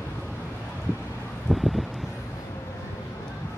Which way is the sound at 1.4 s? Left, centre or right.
Centre.